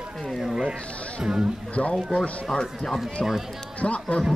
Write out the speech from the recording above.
And let's jog or I'm sorry, trot or